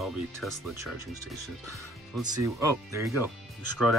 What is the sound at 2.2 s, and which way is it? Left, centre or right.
Speech, centre.